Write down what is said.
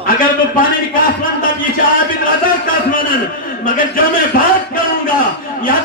اگر بہٕ پنٕنۍ کتھ ونہٕ، دپ یہِ چھِ عابد رضا کتھ ونان، مگر جو میں بات کروں گا، یا